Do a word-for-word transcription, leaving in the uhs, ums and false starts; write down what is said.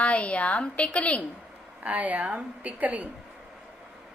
I am tickling. I am tickling.